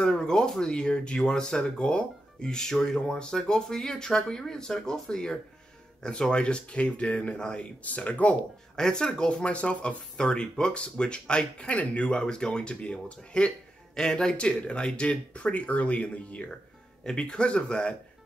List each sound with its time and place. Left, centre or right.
0.0 s speech: centre
7.8 s speech: left
8.7 s speech: centre